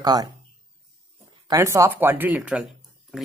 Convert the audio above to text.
Kinds of quadrilateral.